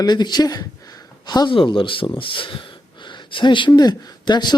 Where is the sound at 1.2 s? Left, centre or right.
Left.